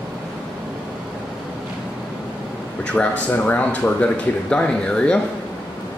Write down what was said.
Which wraps then around to our dedicated dining area.